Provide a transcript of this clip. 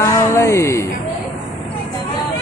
Alley.